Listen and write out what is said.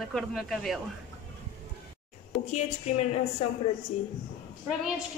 A cor do meu cabelo. O que é discriminação para ti? Para mim, a